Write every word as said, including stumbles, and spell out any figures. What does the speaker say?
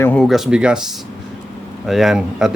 Yung hugas bigas. Ayan. At